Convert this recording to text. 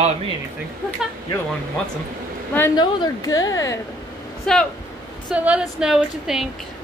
Bother me anything. You're the one who wants them. I know, they're good. So let us know what you think.